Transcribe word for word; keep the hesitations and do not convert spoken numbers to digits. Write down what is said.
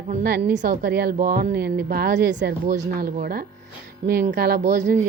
కాకుండా అన్ని సౌకర్యాలు బాగున్నాయండి. బాగా చేశారు భోజనాలు కూడా. మేము ఇంకా అలా భోజనం.